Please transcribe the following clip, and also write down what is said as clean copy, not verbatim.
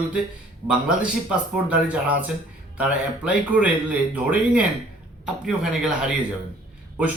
বাংলাদেশি পাসপোর্টধারী যারা আছেন তারা অ্যাপ্লাই করে ধরেই নেন আপনি ওখানে গেলে হারিয়ে যাবেন। ওই।